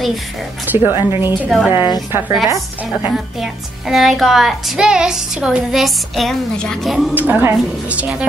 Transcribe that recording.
Sleeve shirt. To go underneath the puffer vest and the pants. And then I got this to go with this and the jacket. Okay. These together.